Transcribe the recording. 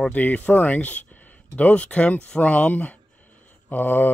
Or the furrings, those come from